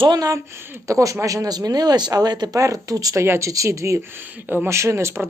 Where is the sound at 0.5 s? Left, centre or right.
Right.